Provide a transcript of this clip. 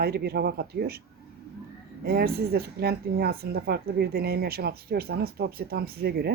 Ayrı bir hava katıyor. Eğer siz de sukulent dünyasında farklı bir deneyim yaşamak istiyorsanız Topsy tam size göre.